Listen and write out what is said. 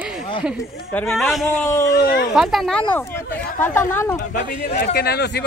Terminamos. Falta Nano. Falta Nano. Es que Nano sí.